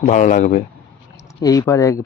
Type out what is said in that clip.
ভালো লাগবে। এইবার এক।